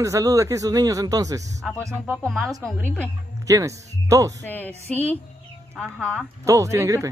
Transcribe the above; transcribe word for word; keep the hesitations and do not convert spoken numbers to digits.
De salud aquí sus niños entonces? Ah, pues un poco malos con gripe. ¿Quiénes? ¿Todos? Eh, sí, ajá. ¿Todos tienen gripe?